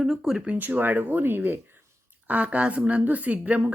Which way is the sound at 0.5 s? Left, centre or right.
Right.